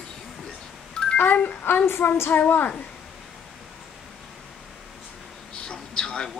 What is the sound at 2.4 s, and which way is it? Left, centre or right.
Speech, left.